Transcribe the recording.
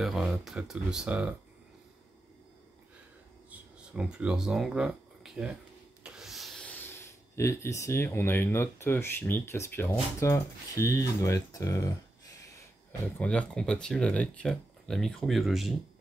Traite de ça selon plusieurs angles. Ok. Et ici, on a une note chimique aspirante qui doit être comment dire, compatible avec la microbiologie.